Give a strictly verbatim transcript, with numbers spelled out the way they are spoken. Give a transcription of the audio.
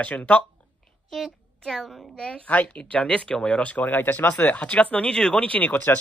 しゅんと。ゆっちゃんです。はい、ゆっちゃんです。今日もよろしくお願いいたします。はちがつのにじゅうごにちにこちら。